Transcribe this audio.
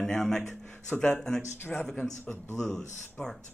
Dynamic, so that an extravagance of blues sparked.